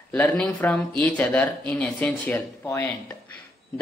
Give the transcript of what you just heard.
Learning from each other in essential point.